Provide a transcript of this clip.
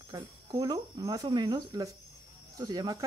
Calculo más o menos esto se llama.